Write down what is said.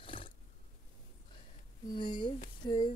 Nee.